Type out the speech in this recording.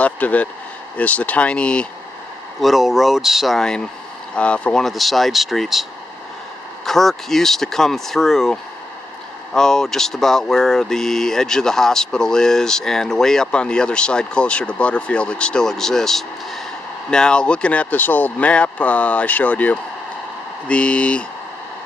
Left of it is the tiny little road sign for one of the side streets. Kirk used to come through, oh, just about where the edge of the hospital is, and way up on the other side closer to Butterfield, it still exists. Now, looking at this old map I showed you, the